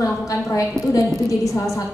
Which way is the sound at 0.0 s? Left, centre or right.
Left.